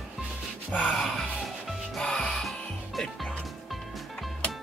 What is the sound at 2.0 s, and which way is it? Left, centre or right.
Music, centre.